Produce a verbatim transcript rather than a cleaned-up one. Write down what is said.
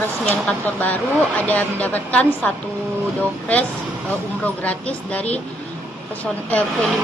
Peresmian kantor baru ada mendapatkan satu doorprize uh, umroh gratis dari person, eh,